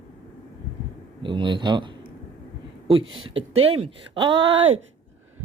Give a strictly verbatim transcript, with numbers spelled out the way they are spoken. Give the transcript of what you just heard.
ดูมือเขา อุ้ยไอติมโอ้ย